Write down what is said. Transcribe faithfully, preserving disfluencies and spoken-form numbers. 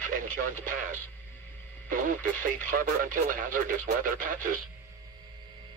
And Johns Pass. Move to safe harbor until hazardous weather passes.